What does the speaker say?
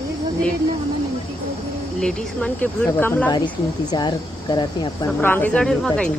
Ladies मन के भीड़ कम सब अपन बारी के इंतजार करत हे, अपन सब रांधे गढ़े भगाइन।